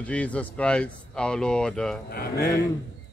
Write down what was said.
Jesus Christ our Lord. Amen.